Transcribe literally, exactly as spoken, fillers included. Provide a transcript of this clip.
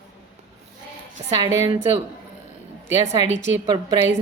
साड्यांचं, त्या साडीचे प प्राईज.